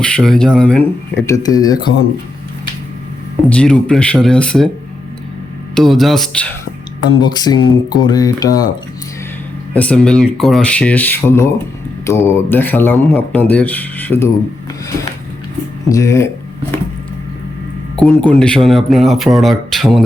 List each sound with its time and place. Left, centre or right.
0.0 s speech: centre
1.4 s speech: centre
3.5 s speech: centre
5.7 s speech: centre
7.1 s speech: centre
9.7 s speech: centre
15.9 s speech: centre
17.9 s speech: centre